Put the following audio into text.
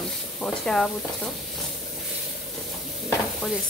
Kifo kya butto. Nja kukozesa.